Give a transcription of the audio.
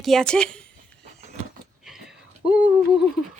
কি আছে?